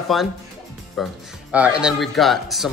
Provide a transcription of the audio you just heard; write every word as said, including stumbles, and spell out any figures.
Fun? Boom. Uh, and then we've got some.